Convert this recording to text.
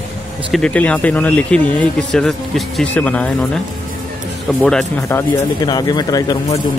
इसकी डिटेल यहाँ पे इन्होंने लिखी हुई है कि किस चीज़ से बनाया है इन्होंने। इसका board I think हटा दिया है, लेकिन आगे मैं ट्राई करूँगा जो।